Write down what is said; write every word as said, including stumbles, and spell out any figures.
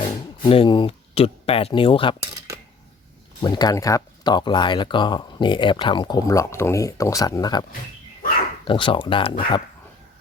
หนึ่งจุดแปด นิ้วครับ เหมือนกันครับ ตอกลายแล้วก็นี่แอบทำคมหลอกตรงนี้ตรงสันนะครับ ทั้งสองด้านนะครับ